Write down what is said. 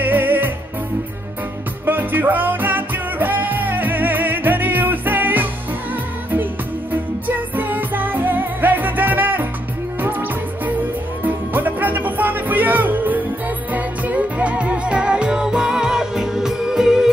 But you hold out your hand and you say you love me just as I am. Ladies and gentlemen, you always treat me what a pleasure performing for you. Best that you can. You say you want me.